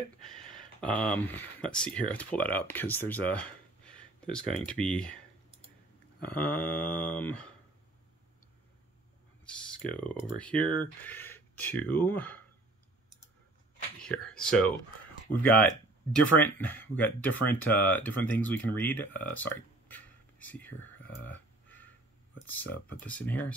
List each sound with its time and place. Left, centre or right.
0.2 s speech: centre
6.1 s a sound: centre
6.7 s speech: centre
9.5 s speech: centre
14.0 s speech: centre
15.3 s speech: left
16.3 s speech: centre